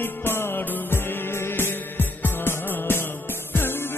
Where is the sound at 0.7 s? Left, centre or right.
Left.